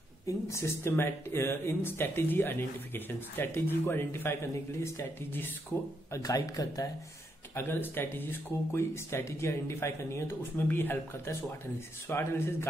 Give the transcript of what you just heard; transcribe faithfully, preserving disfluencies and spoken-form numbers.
In systemat in strategy identification, strategy को identify करने के लिए स्ट्रेटेजीज को गाइड करता है। अगर स्ट्रेटेजीज को कोई स्ट्रेटेजी आइडेंटिफाई करनी है तो उसमें भी हेल्प करता है स्वाट एनालिसिस। स्वाट एनालिसिस।